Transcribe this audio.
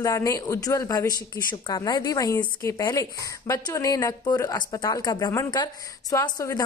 ने उज्जवल भविष्य की शुभकामनाएं दी। वहीं इसके पहले बच्चों ने नगपुर अस्पताल का भ्रमण कर स्वास्थ्य सुविधाओं।